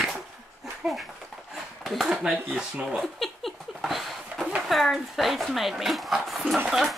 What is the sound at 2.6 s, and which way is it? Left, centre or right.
Speech, centre.